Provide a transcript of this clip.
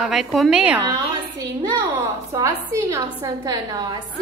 Ela vai comer, ó. Não, assim não, ó. Só assim, ó, Santana, ó. Assim.